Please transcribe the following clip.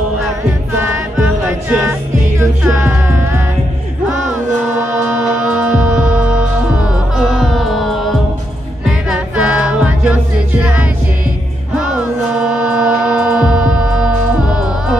I can fly, but I just need to try. Oh no，没办法挽救失去的爱情。Oh no。